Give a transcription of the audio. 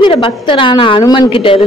தீவிர பக்தரான அனுமன் கிட்ட.